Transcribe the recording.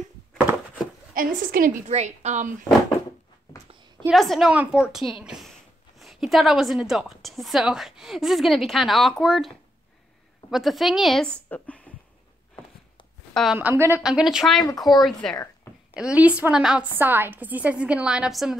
And this is gonna be great. He doesn't know I'm 14. He thought I was an adult. So this is gonna be kind of awkward. But the thing is, I'm gonna try and record there. At least when I'm outside, because he says he's gonna line up some of